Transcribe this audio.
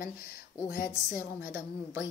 وهذا السيروم هذا مبيض.